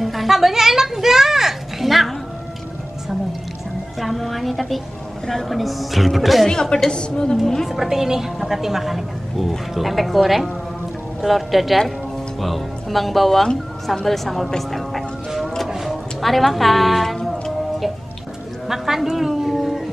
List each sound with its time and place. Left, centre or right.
0.0 s a sound: centre
4.0 s a woman's voice: centre
6.4 s a woman's voice: centre
7.6 s a woman's voice: centre
14.7 s music: centre
15.7 s a sound: centre
18.7 s dog: centre